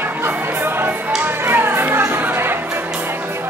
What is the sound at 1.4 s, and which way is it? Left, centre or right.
Music, right.